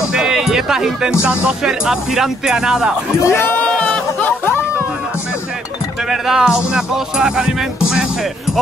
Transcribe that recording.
Y estás intentando ser aspirante a nada. Casi todos los meses, de verdad, una cosa que a mí me entumece.